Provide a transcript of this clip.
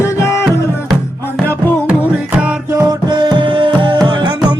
ഞാനൊന്ന് മഞ്ഞപ്പൂങ്കുറി ചാർത്തോട്ടെ.